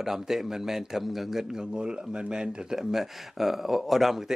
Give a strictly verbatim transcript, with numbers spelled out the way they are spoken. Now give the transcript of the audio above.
ដំទេមិនមែនត្រឹមងងឹតងងុលមិនមែនឧត្តមគតិ។